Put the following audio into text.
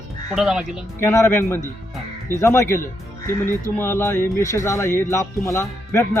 कुठं जमा केलं? कॅनरा बँकमध्ये. ते जमा केलं. ते म्हणे तुम्हाला हे मेसेज आला, हे लाभ तुम्हाला भेटणार.